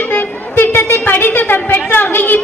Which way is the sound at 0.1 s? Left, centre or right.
Left.